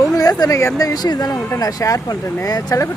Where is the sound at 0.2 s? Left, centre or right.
Left.